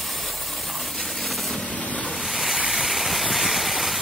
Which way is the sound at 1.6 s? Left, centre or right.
Left.